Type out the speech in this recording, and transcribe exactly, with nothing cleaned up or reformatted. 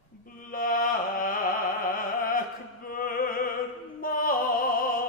Blackbird.